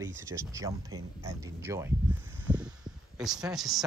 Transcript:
To just jump in and enjoy. It's fair to say.